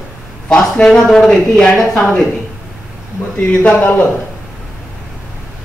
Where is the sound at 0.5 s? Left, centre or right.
Centre.